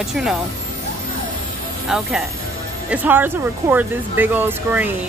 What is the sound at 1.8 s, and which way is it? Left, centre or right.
Speech, centre.